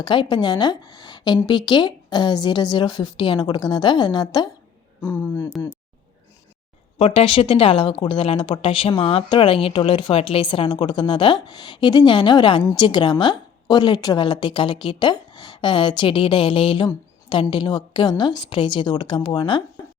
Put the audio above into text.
ഇപ്പം ഞാൻ NPK 0050 ആണ് കൊടുക്കുന്നത്. അതിനകത്ത് പൊട്ടാഷ്യത്തിൻ്റെ അളവ് കൂടുതലാണ്. പൊട്ടാഷ്യം മാത്രം അടങ്ങിയിട്ടുള്ള ഒരു ഫെർട്ടിലൈസറാണ് കൊടുക്കുന്നത്. ഇത് ഞാൻ ഒരു 5 ഗ്രാം 1 ലിറ്റർ വെള്ളത്തിൽ കലക്കിയിട്ട് ചെടിയുടെ ഇലയിലും തണ്ടിലും ഒക്കെ ഒന്ന് സ്പ്രേ ചെയ്ത് കൊടുക്കാൻ പോവാണ്.